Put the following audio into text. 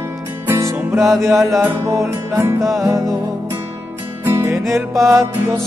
Sombra de al árbol plantado en el patio.